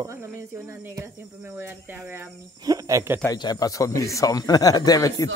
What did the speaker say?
Cuando menciona negra siempre me voy a ver a mí. Es que esta bicha pasó mi sombra.